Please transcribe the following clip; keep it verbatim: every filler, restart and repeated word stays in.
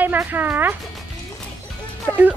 มาคะ ไปอึ